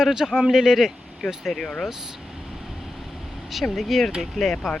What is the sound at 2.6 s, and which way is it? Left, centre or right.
Vehicle, centre.